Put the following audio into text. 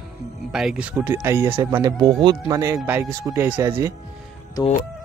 Bike scooty আহি আছে, মানে বহুত মানে বাইক স্কুটি আহিছে আজি। তো।